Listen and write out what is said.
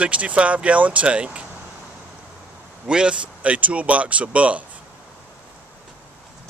65-gallon tank with a toolbox above.